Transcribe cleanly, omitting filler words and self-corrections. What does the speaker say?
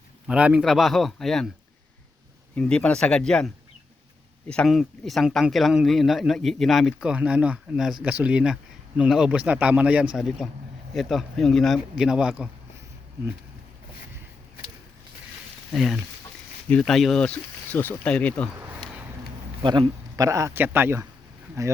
Maraming trabaho, ayan. Hindi pa nasagad yan. Isang tangke lang ginamit ko na ano, na gasolina. Nung naubos na, tama na yan, sabi ko. Ito yung ginawa ko. Ayan. Dito tayo, susuot tayo rito. Para aakyat tayo. Ayun.